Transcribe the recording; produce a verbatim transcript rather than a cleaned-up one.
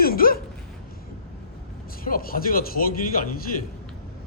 X인데? 설마 바지가 저 길이가 아니지?